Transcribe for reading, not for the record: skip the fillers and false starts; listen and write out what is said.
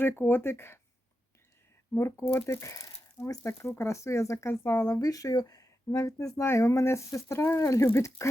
Котик, муркотик. Ось таку красу я заказала. Вишию, навіть не знаю, у мене сестра любить.